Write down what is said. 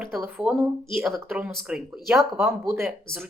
Телефону і електронну скриньку. Як вам буде зручніше.